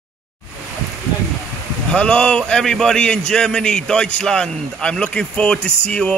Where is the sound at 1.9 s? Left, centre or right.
Centre.